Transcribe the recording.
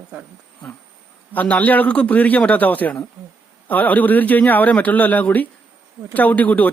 അത് നല്ല ആളുകൾക്ക് പ്രതികരിക്കാൻ പറ്റാത്ത അവസ്ഥയാണ്. അവർ പ്രതികരിച്ചു കഴിഞ്ഞാൽ അവരെ മറ്റുള്ളവരെല്ലാം കൂടി ചവിട്ടി കൂട്ടി.